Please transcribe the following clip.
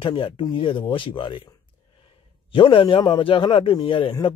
ထက်မျှတူညီတဲ့သဘောရှိပါတယ်။ရုပ်နာမ်များမှာမကြာခဏတွေ့မြင်ရတဲ့နှစ်